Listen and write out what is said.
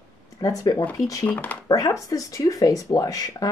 That's a bit more peachy. Perhaps this Too Faced blush.